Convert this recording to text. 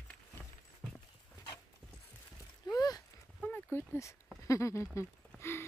Oh my goodness.